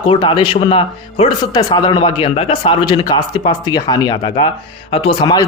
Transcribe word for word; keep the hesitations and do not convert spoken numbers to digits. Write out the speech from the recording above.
Court ಆದೇಶವನ್ನ ಹೊರಡಿಸುತ್ತೆ ಸಾಧಾರಣವಾಗಿ ಅಂದಾಗ, ಸಾರ್ವಜನಿಕ ಆಸ್ತಿಪಾಸ್ತಿಗೆ ಹಾನಿಯಾದಾಗ ಅಥವಾ ಸಮಾಜ.